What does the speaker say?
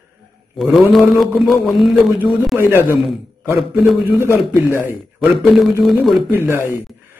ഓരോന്ന് നോക്കുമ്പോൾ ഒന്നിന്റെ വുജൂദും അതിന്റെ അദമും, കറുപ്പിന്റെ വുജൂദ് കറുപ്പില്ലായി, വെളുപ്പിന്റെ വുജൂദ് വെളുപ്പില്ലായി.